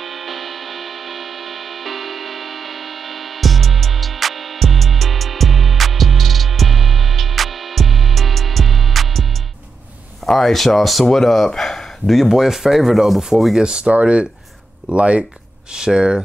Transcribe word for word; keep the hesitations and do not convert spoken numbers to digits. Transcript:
All right, y'all, so what up? Do your boy a favor though, before we get started, like, share,